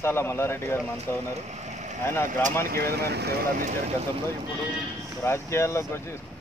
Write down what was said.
మల్లారెడ్డి గారు మనతో ఉన్నారు. ఆయన గ్రామానికి ఏ విధమైన సేవలు అందించారు గతంలో, ఇప్పుడు రాజకీయాల్లోకి వచ్చి.